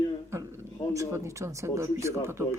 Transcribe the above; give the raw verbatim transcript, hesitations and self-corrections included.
Przewodniczącego Episkopatu.